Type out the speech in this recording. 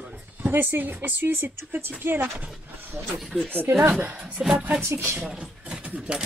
Pour essayer essuyer ces tout petits pieds là. Parce que là, c'est pas pratique.